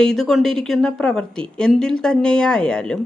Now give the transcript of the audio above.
ചെയ്തുകൊണ്ടിരിക്കുന്ന പ്രവൃത്തി എന്തിൽ തന്നെയായാലും.